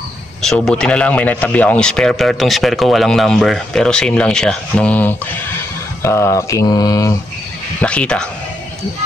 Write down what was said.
So buti na lang may natabi akong spare, pero itong spare ko walang number, pero same lang siya nung aking nakita.